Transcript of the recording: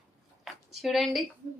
చూడండి.